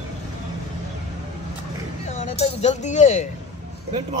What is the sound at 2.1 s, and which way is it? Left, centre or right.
Speech, centre.